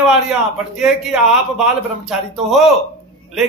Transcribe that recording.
जिम्मेवारियां पड़ती है कि आप बाल ब्रह्मचारी तो हो, लेकिन।